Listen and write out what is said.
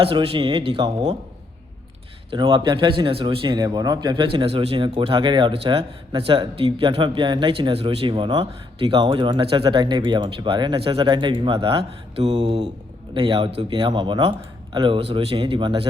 အဲဆိုလို့ရှိရင်ဒီကောင်ကိုကျွန်တော်ကပြန်ဖြတ်ချင်တယ်ဆိုလို့ရှိရင်လည်းပေါ့နော်ပြန်ဖြတ်ချင်တယ်ဆိုလို့ရှိရင်ကိုထားခဲ့တဲ့အောင်တစ်ချက်နှစ်ချက်ဒီပြန်ထွက်ပြန်နှိပ်ချင်တယ်ဆိုလို့ရှိရင်ပေါ့နော်ဒီကောင်ကိုကျွန်တော်နှစ်ချက်ဆက်တိုက်နှိပ်ပေးရမှာဖြစ်ပါတယ်နှစ်ချက်ဆက်တိုက်နှိပ်ပြီးမှသာသူနေရာကိုသူပြန်ရမှာပေါ့နော်အဲ့လိုဆိုလို့ရှိရင်ဒီမှာနှစ်ချက်။